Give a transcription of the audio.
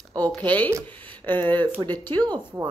Okay, for the Two of